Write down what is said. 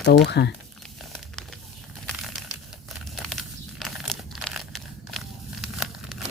โตค่ะ